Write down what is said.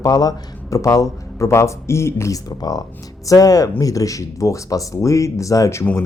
Пропав і ліс пропала. Це ми, до речі, двох спасли. Не знаю, чому вони.